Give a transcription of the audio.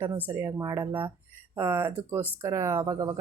ಸರಿಯಾಗಿ ಮಾಡಲ್ಲ. ಅದಕ್ಕೋಸ್ಕರ ಅವಾಗವಾಗ.